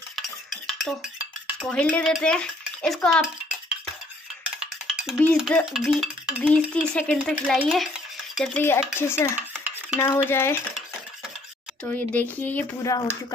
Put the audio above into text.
तो इसको हिलने देते हैं। इसको आप 20-30 सेकंड तक हिलाइए जब तक ये अच्छे से ना हो जाए। तो ये देखिए ये पूरा हो चुका।